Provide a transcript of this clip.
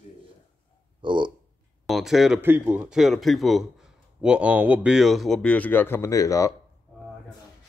Yeah. Hold up. Tell the people what bills you got coming next, dog. I got a.